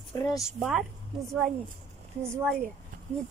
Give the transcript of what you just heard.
Фреш-бар назвали не.